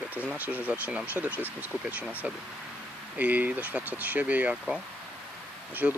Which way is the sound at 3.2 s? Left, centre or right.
Right.